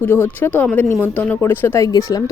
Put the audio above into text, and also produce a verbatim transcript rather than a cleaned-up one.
পুজো হচ্ছিলো, তো আমাদের নিমন্ত্রণ করেছিল, তাই গেছিলাম।